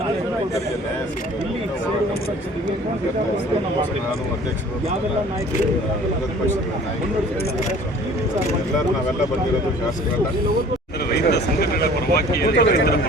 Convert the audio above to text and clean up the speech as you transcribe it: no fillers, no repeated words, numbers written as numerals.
ರೈತರಿಗೆ ನ್ಯಾಯ ಸಿಗಬೇಕು ಅಂತ ಹೋರಾಟ ಮಾಡ್ತೀವಿ. ನಾನು, ಅಧ್ಯಕ್ಷರು, ವಿರೋಧ ಪಕ್ಷದ ನಾಯಕರು ಎಲ್ಲರೂ, ನಾವೆಲ್ಲ ಬಂದಿರೋದು ಶಾಸಕರೆಲ್ಲ. ರೈತ ಸಂಘಟನೆಗಳ ಪರವಾಗಿ, ರೈತರ.